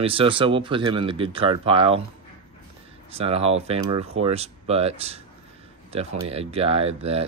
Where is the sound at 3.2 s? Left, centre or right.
Centre.